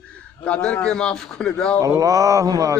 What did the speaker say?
তাদেরকে মাফ করে দাও। আল্লাহুম্মা।